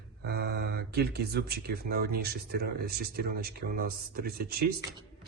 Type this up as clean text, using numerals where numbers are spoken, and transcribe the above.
Кількість зубчиків на одній шестереночці у нас 36.